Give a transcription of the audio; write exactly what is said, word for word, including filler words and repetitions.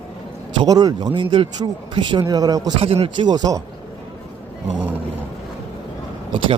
저거를 연예인들 출국 패션이라 그래갖고 사진을 찍어서 어, 어떻게.